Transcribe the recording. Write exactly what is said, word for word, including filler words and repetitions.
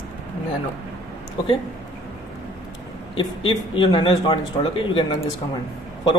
Nano. Okay, if if your nano is not installed, okay, you can run this command. For